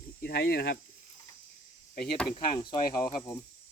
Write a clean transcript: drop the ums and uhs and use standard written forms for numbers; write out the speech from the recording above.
อีไทยนี่นะครับ ไปเฮ็ดเป็นข้างซอยเขาครับผม